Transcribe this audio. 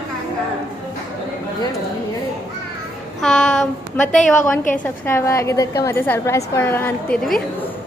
ಹಾಂ, ಮತ್ತೆ ಇವಾಗ 1K subscriber ಆಗಿದ್ದಕ್ಕೆ ಮತ್ತೆ ಸರ್ಪ್ರೈಸ್ ಕೊಡೋಣ ಅಂತಿದ್ವಿ.